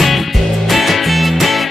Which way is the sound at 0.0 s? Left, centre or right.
Centre.